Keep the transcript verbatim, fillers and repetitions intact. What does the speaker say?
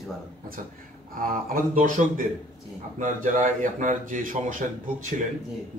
ভালো। আচ্ছা, আমাদের দর্শকদের আপনার যারা আপনার যে সমস্যায় ভুগছিলেন।